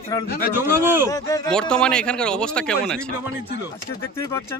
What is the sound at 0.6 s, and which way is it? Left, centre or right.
Speech, centre.